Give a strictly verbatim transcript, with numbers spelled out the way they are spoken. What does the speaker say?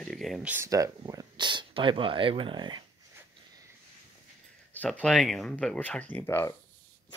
Video games that went bye-bye when I stopped playing them, but we're talking about